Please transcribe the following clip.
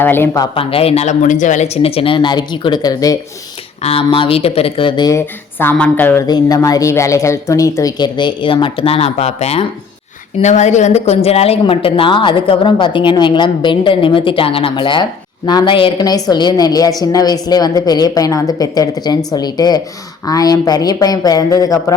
வேலையும் பார்ப்பாங்க. என்னால் முடிஞ்ச வேலையை சின்ன சின்ன நறுக்கி கொடுக்கறது, ஆமாம், வீட்டை பெருக்கிறது, சாமான் கழுவுறது, இந்த மாதிரி வேலைகள், துணி துவைக்கிறது, இதை மட்டும்தான் நான் பார்ப்பேன். இந்த மாதிரி வந்து கொஞ்ச நாளைக்கு மட்டும்தான். அதுக்கப்புறம் பார்த்தீங்கன்னு வைங்களேன், பெண்டை நிமித்திட்டாங்க நம்மளை. நான் தான் ஏற்கனவே சொல்லியிருந்தேன் இல்லையா, சின்ன வயசுலேயே வந்து பெரிய பையனை வந்து பெற்றெடுத்துட்டேன்னு சொல்லிட்டு. என் பெரிய பையன் பிறந்ததுக்கப்புறம்.